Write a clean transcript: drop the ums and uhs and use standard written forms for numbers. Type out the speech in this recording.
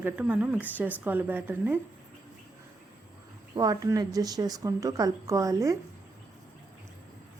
తగ్గట్టు మనం మిక్స్ చేసుకోవాలి బ్యాటర్ని. వాటర్ని అడ్జస్ట్ చేసుకుంటూ కలుపుకోవాలి.